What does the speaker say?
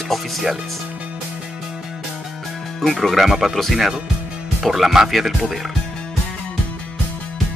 Oficiales. Un programa patrocinado por la Mafia del Poder.